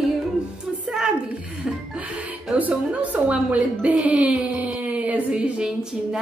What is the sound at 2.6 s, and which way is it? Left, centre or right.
A woman's voice, right.